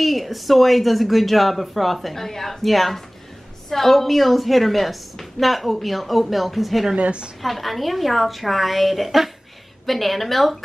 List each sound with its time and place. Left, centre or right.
0.0 s speech: centre
7.0 s a woman's voice: right
7.4 s speech: centre